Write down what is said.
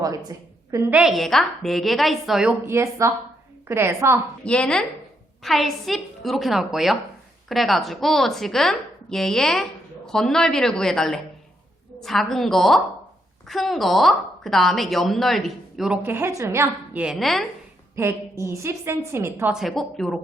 들어가겠지. 근데 얘가 4개가 있어요. 이해했어? 그래서 얘는 80 이렇게 나올 거예요. 그래가지고 지금 얘의 겉넓이를 구해달래. 작은 거, 큰 거, 그 다음에 옆넓이 요렇게 해주면 얘는 120cm 제곱 요렇게.